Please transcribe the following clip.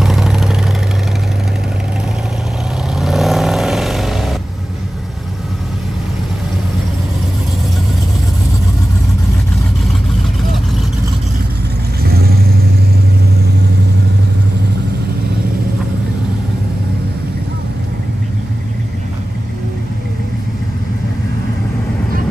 (no speech)